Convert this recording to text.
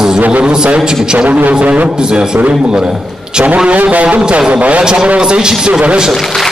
Yollarınıza sahip çıkın. Çamurlu yol falan yok bize ya. Söyleyeyim bunlara ya. Çamurlu yol kaldı mı Terzan'da? Ayağı çamur arası hiç kimse yok arkadaşlar.